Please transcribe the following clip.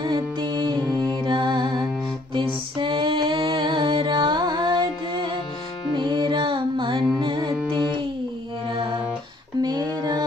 تیرا تسے ارادھ، میرا من تیرا، میرا۔